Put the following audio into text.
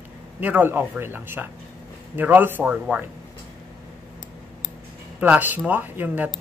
Ni-roll over lang siya. Ni-roll forward. Flash mo yung net.